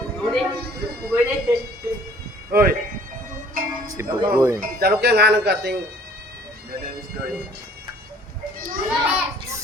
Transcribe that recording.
Oi. Si Bugoy. Italok ya nganang kating.